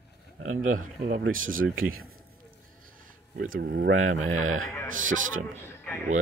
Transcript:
And a lovely Suzuki with the ram air system.